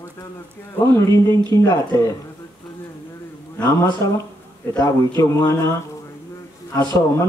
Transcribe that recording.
Bono rinde nki ndatebe? Namasaba, etabu ekio omwana asoma.